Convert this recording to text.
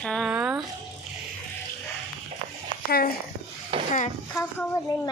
หาเข้าไปใน